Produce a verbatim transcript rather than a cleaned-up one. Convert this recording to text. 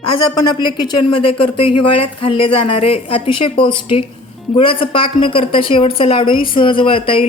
आज आपण आपल्या किचनमध्ये करतोय हिवाळ्यात खाल्ले जाणारे अतिशय पौष्टिक गुळाचं पाक न करता शेवटचा लाडूही सहज वळता येईल.